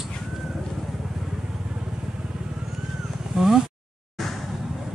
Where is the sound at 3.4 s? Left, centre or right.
Centre.